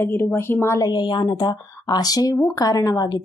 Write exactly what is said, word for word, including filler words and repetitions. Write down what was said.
ಇರುವ ಹಿಮಾಲಯ ಯಾನದ ಆಶಯವೂ ಕಾರಣವಾಗಿದೆ.